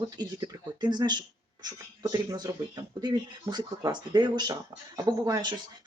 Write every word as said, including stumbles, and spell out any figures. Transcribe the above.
От і діти приходять, ти не знаєш, що, що потрібно зробити там, куди він мусить покласти, де його шафа. Або буває щось.